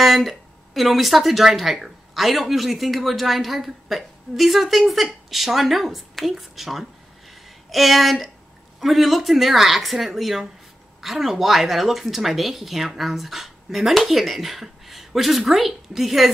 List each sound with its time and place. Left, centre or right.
0.0 s speech: centre